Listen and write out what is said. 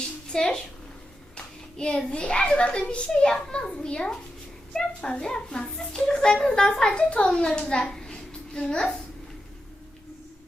Yazıyor. Yani bana bir şey yapmaz bu ya. Yapmaz yapmaz. Siz çocuklarınızdan sadece tohumları uzak tutunuz.